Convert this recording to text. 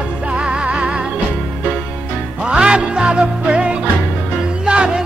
Side. I'm not afraid, not.